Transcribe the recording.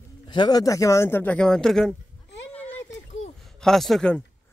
شباب بتحكي مع انت بتحكي مع اتركن. هن ما يتركوه. خلاص اتركن.